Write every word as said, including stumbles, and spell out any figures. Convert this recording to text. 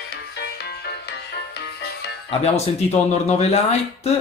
Abbiamo sentito Honor nove Lite.